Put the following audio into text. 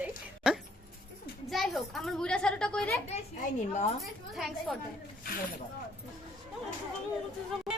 যাই হোক, আমার বুড়া ঝাড়ুটা কই রে? এই নিন মা। Thanks for that. ধন্যবাদ।